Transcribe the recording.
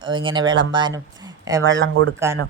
ഇങ്ങനെ വിളമ്പാനും വെള്ളം കൊടുക്കാനും.